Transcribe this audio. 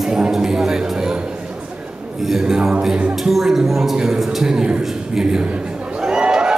Informed me that we have now been touring the world together for 10 years, me and him.